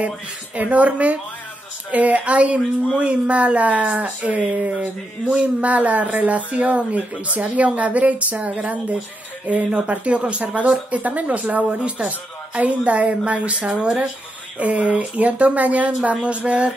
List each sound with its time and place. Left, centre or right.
0.7 s speech: right
9.8 s speech: right